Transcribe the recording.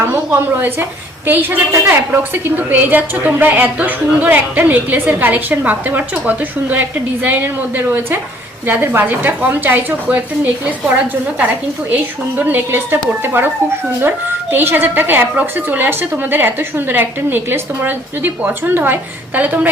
দামও কম রয়েছে, 23,000 টাকা অ্যাপ্রক্সে কিন্তু পেয়ে যাচ্ছ তোমরা এত সুন্দর একটা নেকলেসের কালেকশন। ভাবতে পারছো কত সুন্দর একটা ডিজাইনের মধ্যে রয়েছে। যাদের বাজেটটা কম চাইছো একটা নেকলেস পরার জন্য, তারা কিন্তু এই সুন্দর নেকলেসটা পরতে পারো। খুব সুন্দর, 23,000 টাকা অ্যাপ্রক্সে চলে আসছে তোমাদের এত সুন্দর একটা নেকলেস। তোমরা যদি পছন্দ হয় তাহলে তোমরা।